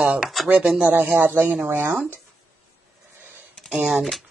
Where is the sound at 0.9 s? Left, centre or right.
Right.